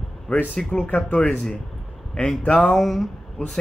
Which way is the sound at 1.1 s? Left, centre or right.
Left.